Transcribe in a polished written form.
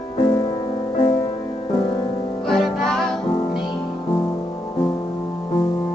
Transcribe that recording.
What about me?